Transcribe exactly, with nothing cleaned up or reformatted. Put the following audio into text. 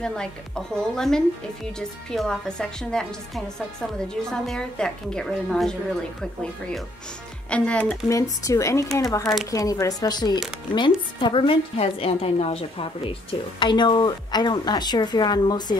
Even like a whole lemon, if you just peel off a section of that and just kind of suck some of the juice on there, that can get rid of nausea really quickly for you. And then mints too, any kind of a hard candy, but especially mints, peppermint has anti-nausea properties too. I know, I don't, not sure if you're on mostly